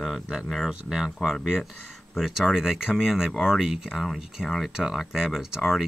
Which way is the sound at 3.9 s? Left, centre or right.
Centre.